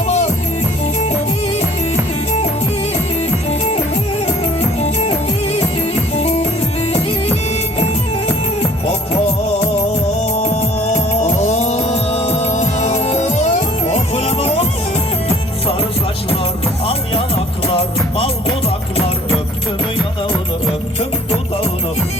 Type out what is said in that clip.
Hop hop. Of ulan of. Sarı saçlar, al yanaklar, bal dudaklar, öptüm yanağını, öptüm dudağını.